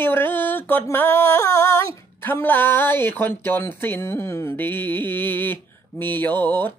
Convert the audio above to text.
หรือกฎหมายทำลายคนจนสิ้นดี มียศ